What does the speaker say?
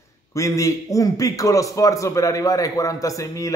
Quindi un piccolo sforzo per arrivare ai 46.000.